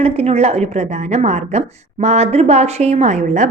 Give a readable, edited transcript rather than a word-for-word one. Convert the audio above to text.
ത്തിനുള്ള ഒരു പ്രധാന മാർഗം മാതൃഭാഷയുമായുള്ള.